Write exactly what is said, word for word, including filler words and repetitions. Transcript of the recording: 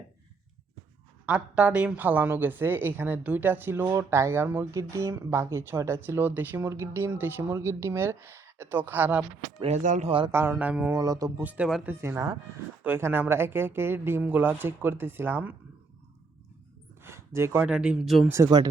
আটটা ডিম ফালানো গেছে। এখানে দুইটা ছিল টাইগার মুরগির ডিম, বাকি ছয়টা ছিল দেশি মুরগির ডিম। দেশি মুরগির ডিমের এত খারাপ রেজাল্ট হওয়ার কারণে আমি মূলত বুঝতে পারতেছি না। তো এখানে আমরা একে একে ডিমগুলা চেক করতেছিলাম যে কয়টা ডিম জমছে, কয়টা।